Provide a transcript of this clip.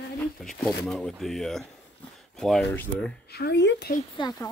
I just pulled them out with the pliers there. How do you take that off?